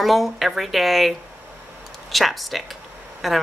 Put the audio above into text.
Normal, everyday chapstick. And I'm